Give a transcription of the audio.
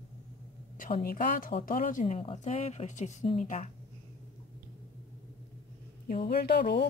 전위가 더 떨어지는 것을 볼 수 있습니다. 이 홀더로